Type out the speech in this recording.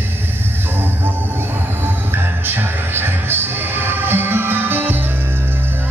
Bobo and Chai Hennessy.